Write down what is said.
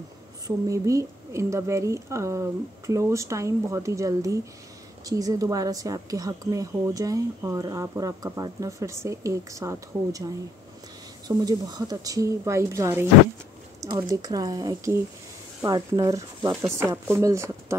So maybe in the very close time, बहुत ही जल्दी चीज़ें दोबारा से आपके हक में हो जाएं और आप और आपका पार्टनर फिर से एक साथ हो जाएं। सो मुझे बहुत अच्छी वाइब्स आ रही हैं और दिख रहा है कि पार्टनर वापस से आपको मिल सकता।